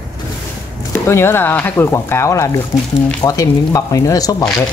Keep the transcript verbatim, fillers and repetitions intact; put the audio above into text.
Tôi nhớ là hai quảng cáo là được có thêm những bọc này nữa là xốp bảo vệ.